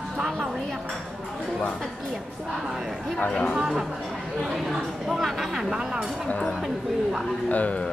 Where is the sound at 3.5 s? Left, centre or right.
Centre.